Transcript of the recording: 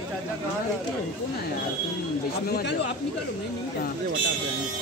रुको ना यार, तुम बीच में मत जाओ। आप निकालो, मैं नहीं। हाँ। ये।